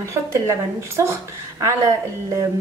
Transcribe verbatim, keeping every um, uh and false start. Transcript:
هنحط اللبن السخن على.